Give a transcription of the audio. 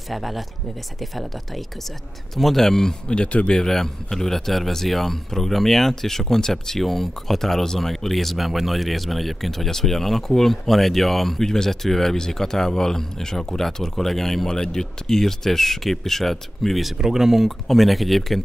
Felvállalt művészeti feladatai között? A Modem ugye több évre előre tervezi a programját, és a koncepciónk határozza meg részben vagy nagy részben egyébként, hogy ez hogyan alakul. Van egy a ügyvezetővel, Vizi Katával és a kurátor kollégáimmal együtt írt és képviselt művészi programunk, aminek egyébként